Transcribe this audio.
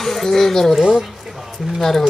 なるほど。なるほど。